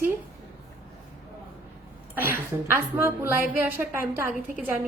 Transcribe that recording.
আসমা আপু, লাইভে আসার টাইমটা আগে থেকে জানিয়ে।